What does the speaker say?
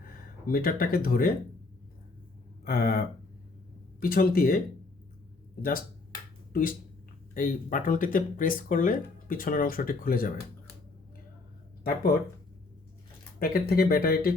মিটারটাকে ধরে পিছন দিয়ে জাস্ট টুইস্ট এই বাটনটিতে প্রেস করলে পিছনের অংশটি খুলে যাবে। তারপর প্যাকেট থেকে ব্যাটারিটি।